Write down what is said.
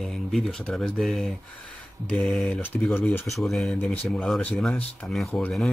En vídeos a través de los típicos vídeos que subo de mis emuladores y demás, también juegos de NES.